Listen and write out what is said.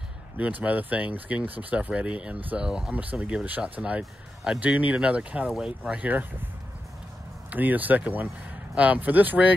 doing some other things, getting some stuff ready. And so I'm just gonna give it a shot tonight. I do need another counterweight right here. I need a second one. For this rig,